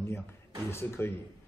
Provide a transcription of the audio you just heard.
量也是可以。